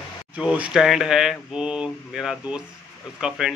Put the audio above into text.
जो स्टैंड है वो मेरा दोस्त, उसका फ्रेंड।